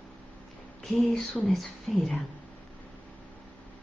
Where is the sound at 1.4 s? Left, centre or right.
Centre.